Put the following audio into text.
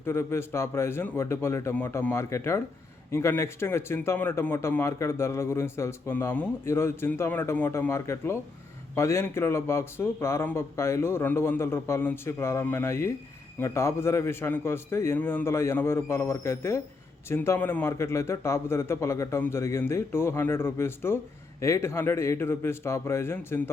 ₹50 top price in Vaddipalli tomato market yard. ఇంకా next ఇంకా Chintamani tomato market ధరల గురించి తెలుసుకుందాము. ఈరోజు చింతామణి టమోటా మార్కెట్లో 15 కిలోల బాక్సు ప్రారంభ కాయలు 200 రూపాయల నుంచి ప్రారంభమైనాయి. ఇంకా టాప్ ధర విషయానికి వస్తే 880 రూపాయల వరకు అయితే చింతామణి మార్కెట్లో అయితే టాప్ ధర అయితే పలకటం జరిగింది. ₹200 to ₹880 top price in Chinta.